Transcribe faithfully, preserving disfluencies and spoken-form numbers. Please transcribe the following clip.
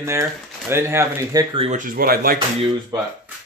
In there. I didn't have any hickory, which is what I'd like to use, but